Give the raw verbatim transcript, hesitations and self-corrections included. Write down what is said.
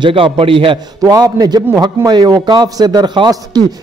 जगह पड़ी है। तो आपने जब महकमा औकाफ से दरख्वास्त की।